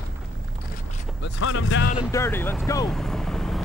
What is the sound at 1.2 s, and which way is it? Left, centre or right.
Speech, left.